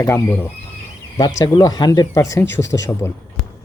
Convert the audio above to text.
Gumboro. বাচ্চাগুলো 100% সুস্থ সবল।